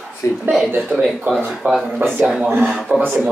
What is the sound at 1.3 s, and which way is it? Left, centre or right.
Speech, right.